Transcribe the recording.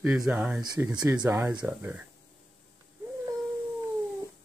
See his eyes? You can see his eyes out there.